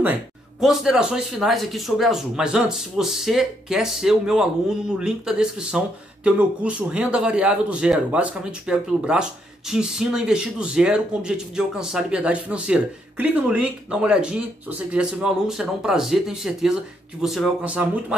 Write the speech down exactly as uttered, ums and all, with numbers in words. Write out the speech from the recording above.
Bem, considerações finais aqui sobre Azul. Mas antes, se você quer ser o meu aluno, no link da descrição tem o meu curso Renda Variável do Zero. Basicamente, te pego pelo braço, te ensino a investir do zero com o objetivo de alcançar a liberdade financeira. Clica no link, dá uma olhadinha. Se você quiser ser meu aluno, será um prazer, tenho certeza que você vai alcançar muito mais.